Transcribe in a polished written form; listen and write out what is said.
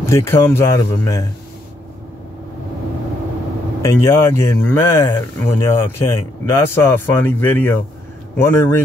That comes out of a man. And y'all get mad when y'all can't. I saw a funny video. One of the reasons